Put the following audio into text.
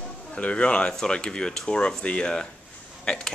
Hello everyone, I thought I'd give you a tour of the ACT.